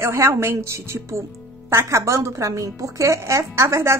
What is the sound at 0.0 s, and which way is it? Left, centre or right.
A woman's voice, right.